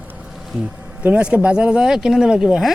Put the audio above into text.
তুমি আজকে বাজারে যায় কিনে নেবা কিবা, হ্যাঁ?